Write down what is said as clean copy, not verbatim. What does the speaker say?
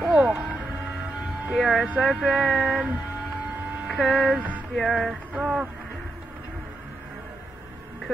Oh, DRS open, KERS, DRS off.